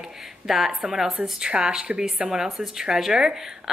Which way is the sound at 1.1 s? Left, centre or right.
Centre.